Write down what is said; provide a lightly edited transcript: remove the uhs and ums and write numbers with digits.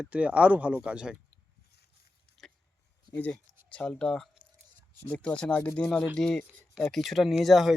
ক্ষেত্রে আরও ভালো কাজ হয়। এই যে ছালটা দেখতে পাচ্ছেন, আগের দিন অলরেডি কিছুটা নিয়ে যাওয়া হয়েছে।